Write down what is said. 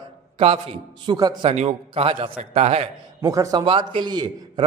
काफी सुखद संयोग कहा जा सकता है। मुखर संवाद के लिए।